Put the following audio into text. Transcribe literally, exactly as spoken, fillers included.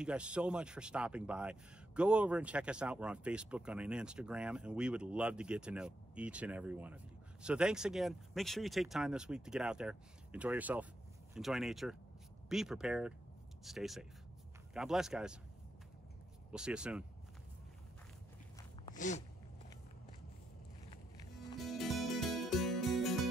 You guys so much for stopping by. Go over and check us out. We're on Facebook, on Instagram, and we would love to get to know each and every one of you. So thanks again. Make sure you take time this week to get out there, enjoy yourself, enjoy nature, be prepared, stay safe. God bless, guys. We'll see you soon.